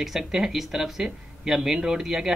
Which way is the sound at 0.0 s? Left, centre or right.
Centre.